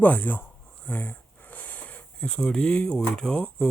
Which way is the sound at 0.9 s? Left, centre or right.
Left.